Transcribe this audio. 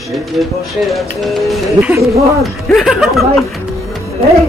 বসে আছে।